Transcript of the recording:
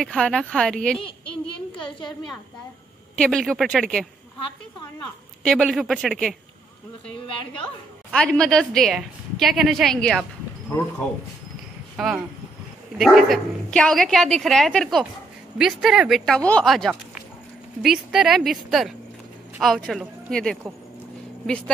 खाना खा रही है। इंडियन कल्चर में आता है। टेबल के ऊपर चढ़ के, खाना टेबल के ऊपर चढ़ के। कहीं भी बैठ जाओ। आज मदर्स डे है, क्या कहना चाहेंगे आप? फ्रूट खाओ। हाँ देखिए सर क्या हो गया, क्या दिख रहा है तेरे को? बिस्तर है बेटा वो, आजा, बिस्तर है बिस्तर, आओ चलो। ये देखो बिस्तर।